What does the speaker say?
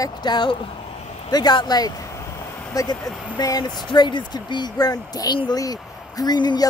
Decked out. They got like a man as straight as could be, wearing dangly green and yellow.